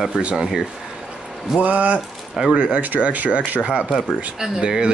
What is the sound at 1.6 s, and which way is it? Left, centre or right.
Speech, right.